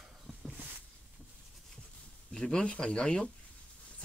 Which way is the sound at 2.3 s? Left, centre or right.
Left.